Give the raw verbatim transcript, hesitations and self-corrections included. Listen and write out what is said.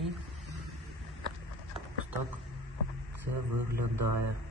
І ось так це виглядає.